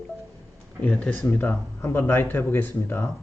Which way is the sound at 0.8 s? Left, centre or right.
Centre.